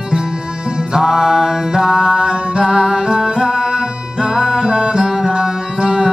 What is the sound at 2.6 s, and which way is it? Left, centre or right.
Music, centre.